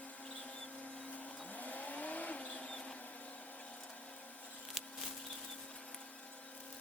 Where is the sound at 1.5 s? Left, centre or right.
Left.